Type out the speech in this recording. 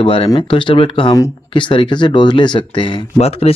बारे में। तो इस टेबलेट को हम किस तरीके से डोज ले सकते हैं। बात करें।